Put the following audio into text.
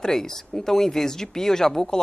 3. Então, em vez de π, eu já vou colocar